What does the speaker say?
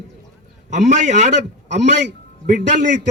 అమ్మాయి బిడ్డల్ని.